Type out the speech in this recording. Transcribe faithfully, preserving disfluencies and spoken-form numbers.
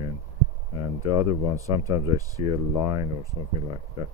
And the other one, sometimes I see a line or something like that.